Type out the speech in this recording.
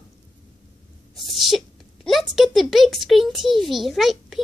Let's get the big screen TV, right,